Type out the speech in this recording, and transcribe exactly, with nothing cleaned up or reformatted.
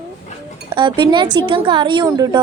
പിന്നെ ചിക്കൻ കറിയും ഉണ്ട് കേട്ടോ.